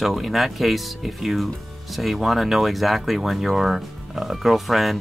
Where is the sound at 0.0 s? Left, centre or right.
Centre.